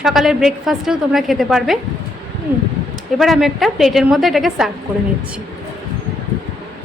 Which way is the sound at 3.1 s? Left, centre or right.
Centre.